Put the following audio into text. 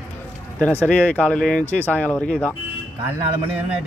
தினசரி காலையில் எழுந்துச்சி சாயங்காலம் வரைக்கும் இதான். காலையில் 4 மணி.